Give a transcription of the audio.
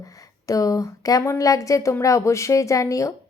তো কেমন লাগছে তোমরা অবশ্যই জানিও।